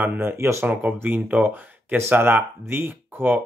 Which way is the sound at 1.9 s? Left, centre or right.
Right.